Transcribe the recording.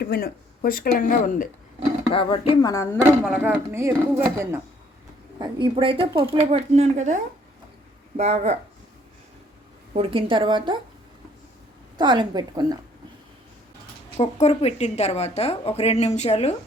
Vitamin పుష్కలంగా ఉంది కాబట్టి మనందరం మునగాకుని ఎక్కువగా తిందాం. ఇప్పుడైతే పప్పులో పెడుతున్నాను కదా, బాగా ఉడికిన తర్వాత తాలింపు పెట్టుకుందాం. కుక్కర్ పెట్టిన తర్వాత ఒక 2 నిమిషాలు.